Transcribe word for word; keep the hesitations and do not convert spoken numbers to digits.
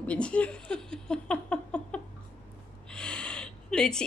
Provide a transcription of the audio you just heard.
Let's.